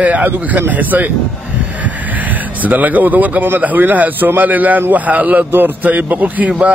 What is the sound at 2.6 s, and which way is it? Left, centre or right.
A man's voice, right.